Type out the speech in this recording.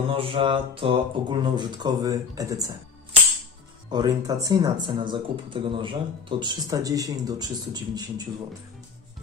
Noża to ogólnoużytkowy EDC. Orientacyjna cena zakupu tego noża to 310 do 390 zł.